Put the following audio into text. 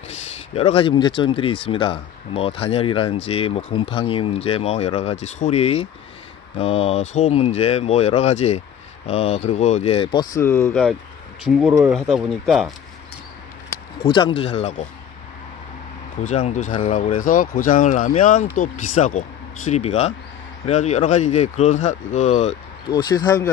여러 가지 문제점들이 있습니다. 뭐 단열이라든지 뭐 곰팡이 문제, 뭐 여러 가지 소리, 소음 문제, 뭐 여러 가지, 그리고 이제 버스가 중고를 하다 보니까 고장도 잘 나고 그래서 고장을 나면 또 비싸고 수리비가. 그래가지고 여러 가지 이제 그런 또 실사용자.